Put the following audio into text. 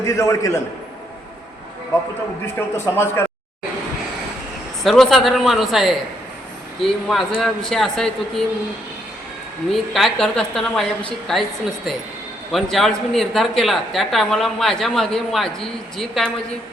कधी जवळ केलं नाही. बापूचं उद्दिष्ट होतं समाजकारण. सर्वसाधारण माणूस आहे की माझा विषय असा येतो की मी काय करत असताना माझ्यापाशी काहीच नसतं आहे, पण ज्यावेळेस मी निर्धार केला त्या टायमाला माझ्या मागे माझी जी काय माझी.